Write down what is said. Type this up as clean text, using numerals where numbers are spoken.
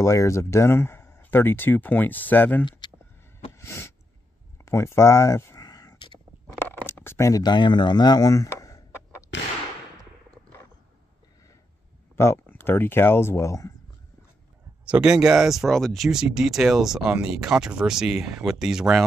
Layers of denim, 32.7, 0.5. Expanded diameter on that one. About 30 cal as well. So again, guys, for all the juicy details on the controversy with these rounds.